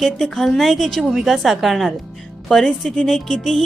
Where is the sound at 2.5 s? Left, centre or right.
Centre.